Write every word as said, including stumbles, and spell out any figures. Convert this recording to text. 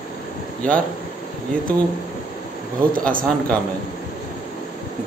यार ये तो बहुत आसान काम है।